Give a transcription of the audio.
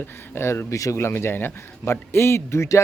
বিষয়গুলো আমি জানি না, বাট এই দুইটা।